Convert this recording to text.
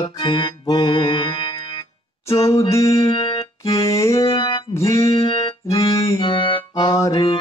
রাখবো। চৌদিকে ঘিরি আর।